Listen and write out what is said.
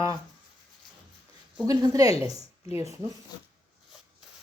Bugün Hıdrellez biliyorsunuz.